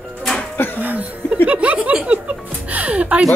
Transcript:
I